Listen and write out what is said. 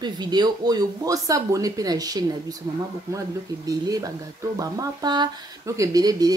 Mpe video oyo, bosabonner mpe na chaîne na biso mama, bokomona biloko ebele, bagâteau, bamapa, biloko ebele ebele.